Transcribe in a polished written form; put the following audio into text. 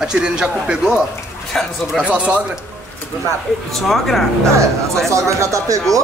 A Tirene já pegou? Não sobrou A sua sogra? Sobrou nada. Sogra? É, a sua sogra já tá pegou.